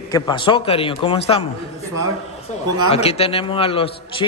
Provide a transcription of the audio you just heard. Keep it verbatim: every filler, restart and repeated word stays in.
¿Qué pasó, cariño? ¿Cómo estamos? Suave. Con hambre. Aquí tenemos a los chicos.